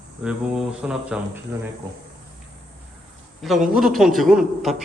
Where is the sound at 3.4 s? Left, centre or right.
Centre.